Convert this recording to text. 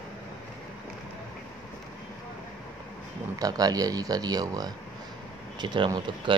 ममता कालिया जी का दिया हुआ है। चित्रा मुदगल।